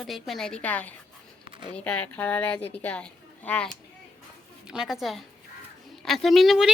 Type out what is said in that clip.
দেখবে না, এদিকে আয়, এদিকে আয়, খাড়া লেজ, এদিকে আয়, আয় আমার কাছে আয়। আচ্ছা মিনু বুড়ি।